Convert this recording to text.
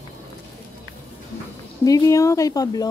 Bibi, oh, kay Pablo.